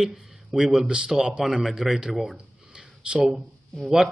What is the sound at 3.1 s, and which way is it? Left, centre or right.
Speech, right.